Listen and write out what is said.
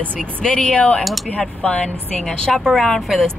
This week's video. I hope you had fun seeing us shop around for those